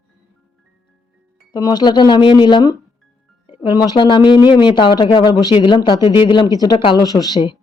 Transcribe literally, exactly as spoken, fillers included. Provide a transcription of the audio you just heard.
তো মশলাটা নামিয়ে নিলাম। এবার মশলা নামিয়ে নিয়ে আমি তাওয়াটাকে আবার বসিয়ে দিলাম। তাতে দিয়ে দিলাম কিছুটা কালো সর্ষে।